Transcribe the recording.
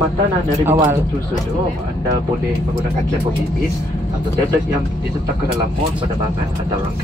Awal. Anda boleh menggunakan telefon bimbit atau tablet yang ditetapkan dalam mod penerbangan atau rangkaian.